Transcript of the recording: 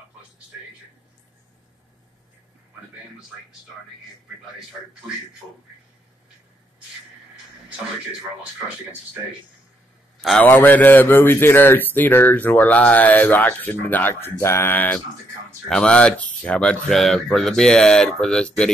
Close to the stage, and when the band was late in starting, everybody started pushing forward. Some of the kids were almost crushed against the stage. Welcome to the movie theaters. We're live. Auction time. How much? How much for the bid for this video?